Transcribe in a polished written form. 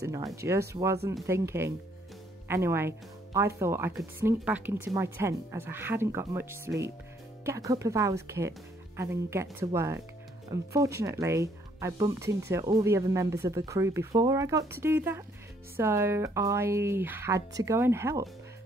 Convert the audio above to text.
And I just wasn't thinking. Anyway, I thought I could sneak back into my tent as I hadn't got much sleep, get a couple of hours kip and then get to work. Unfortunately, I bumped into all the other members of the crew before I got to do that, so I had to go and help.